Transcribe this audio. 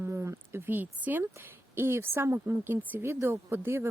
Віці. І в самому кінці відео подивимося.